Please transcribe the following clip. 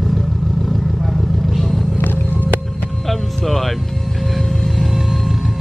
I'm so hyped.